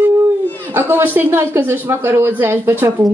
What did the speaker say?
Akkor most egy nagy közös vakaródzásba csapunk.